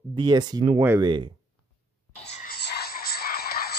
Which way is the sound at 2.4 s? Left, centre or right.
Left.